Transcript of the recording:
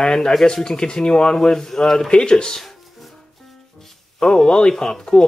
And I guess we can continue on with the pages. Oh, Lollipop, cool.